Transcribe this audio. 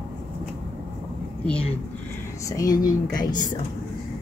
Ayan. So, ayan yun guys. Oh.